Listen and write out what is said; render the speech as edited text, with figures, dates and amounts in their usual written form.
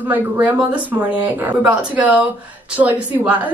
My grandma this morning. We're about to go to Legacy West.